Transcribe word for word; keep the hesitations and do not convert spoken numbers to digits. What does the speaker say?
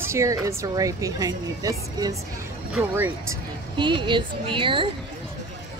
Here is right behind me. This is Groot. He is near.